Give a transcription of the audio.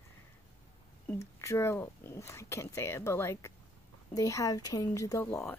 Drill, I can't say it, but like they have changed a lot.